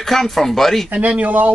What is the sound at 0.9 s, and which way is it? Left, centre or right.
Speech, right.